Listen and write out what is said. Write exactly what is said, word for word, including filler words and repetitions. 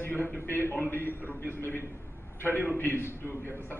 You have to pay only rupees, maybe twenty rupees to get the.